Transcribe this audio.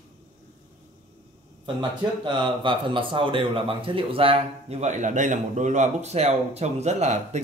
Phần mặt trước và phần mặt sau đều là bằng chất liệu da. Như vậy là đây là một đôi loa bookshelf trông rất là tinh.